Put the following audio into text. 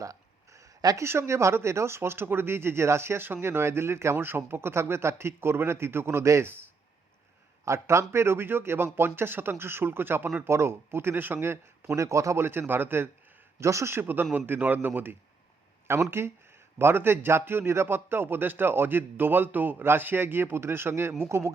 একই সঙ্গে ভারত এটাও স্পষ্ট করে দিয়েছে যে রাশিয়ার সঙ্গে নয়াদিল্লির কেমন সম্পর্ক থাকবে তা ঠিক করবে না তৃতীয় কোনো দেশ। আর ট্রাম্পের অভিযোগ এবং 50% শুল্ক চাপানোর পরও পুতিনের সঙ্গে ফোনে কথা বলেছেন ভারতের যশস্বী প্রধানমন্ত্রী নরেন্দ্র মোদী। এমনকি ভারতের জাতীয় নিরাপত্তা উপদেষ্টা অজিত দোভাল তো রাশিয়া গিয়ে পুতিনের সঙ্গে মুখোমুখি।